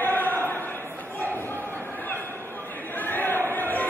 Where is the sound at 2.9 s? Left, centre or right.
Left.